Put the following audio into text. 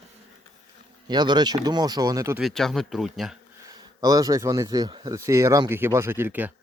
Я, до речі, думав, що вони тут відтягнуть трутня. Але щось вони з цієї рамки хіба що тільки.